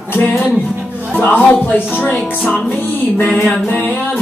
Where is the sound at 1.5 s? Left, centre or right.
Left.